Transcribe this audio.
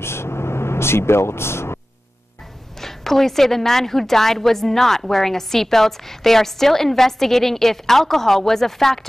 Seatbelts. Police say the man who died was not wearing a seatbelt. They are still investigating if alcohol was a factor.